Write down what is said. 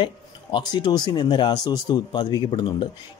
Oxytocin എന്ന രാസവസ്തു ഉത്പാദിപ്പിക്കപ്പെടുന്നുണ്ട്.